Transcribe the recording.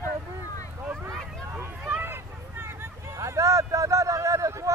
Adam, t'en derrière de toi!